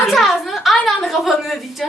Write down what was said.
Aç ağzını, aynı anda kapanıyor diyeceğim.